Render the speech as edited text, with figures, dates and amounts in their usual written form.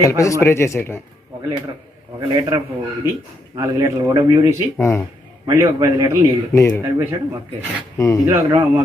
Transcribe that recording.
కలిపేసి spray చేసేయటమే. 1 litre ఇది, 4 లీటర్లు OWDC, మళ్ళీ ఒక 10 లీటర్లు నీళ్లు నీరు. కలిపేసాడు, మొక్క వేసాడు. ఇందులో ఒక